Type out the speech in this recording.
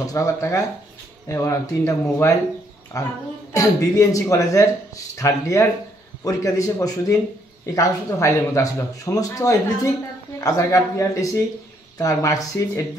17,000 টাকা এবং তিনটা মোবাইল আর বিবিএনসি কলেজের থার্ড ইয়ার পরীক্ষা দিয়েছে পরশু দিন। এই কাগজপত্র ফাইলের মধ্যে আসলো সমস্ত এভরিথিং, আধার কার্ড, PRTC, তার মার্কশিট।